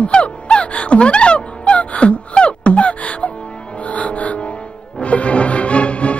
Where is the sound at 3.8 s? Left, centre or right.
Left.